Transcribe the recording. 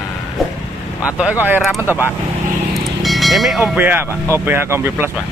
Watuke kok era men to, Pak? Ini OBH, Pak. OBH Combi Plus, Pak.